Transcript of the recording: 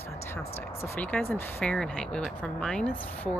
Fantastic. So for you guys in Fahrenheit, we went from -4